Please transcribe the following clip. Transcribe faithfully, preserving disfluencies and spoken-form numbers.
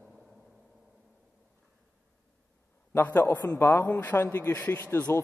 Nach der Offenbarung scheint die Geschichte so